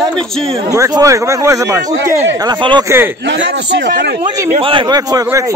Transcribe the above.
Mentira. Como é que foi? Como é que foi, Sebastião? O quê? Ela falou o quê? Não, assim, ó, peraí. Fala aí, como é que foi? Como é que foi?